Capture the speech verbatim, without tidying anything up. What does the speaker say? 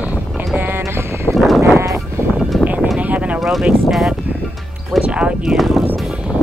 And then a mat, and then they have an aerobic step, which I'll use.